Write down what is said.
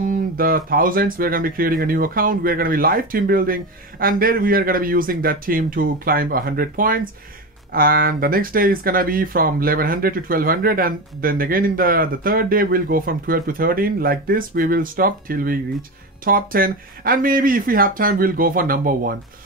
the thousands, we're going to be creating a new account. We're going to be live team building, and then we are going to be using that team to climb 100 points. And the next day is going to be from 1100 to 1200, and then again in the third day we'll go from 12 to 13. Like this, we will stop till we reach top 10, and maybe if we have time we'll go for number 1.